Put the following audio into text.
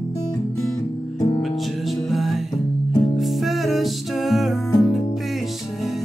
But just like the feathers turn to pieces.